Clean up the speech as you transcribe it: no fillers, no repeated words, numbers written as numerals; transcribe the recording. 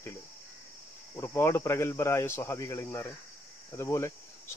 ഒരുപാട് പ്രഗത്ഭരായ സ്വഹാബികൾ ഇന്നാറ്. അതുപോലെ.